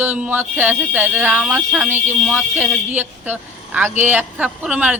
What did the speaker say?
ওই মদ খেয়ে আসে, তাই আমার স্বামীকে মদ খেয়ে আসে দিয়ে তো আগে এক থাপ্পড় মারে।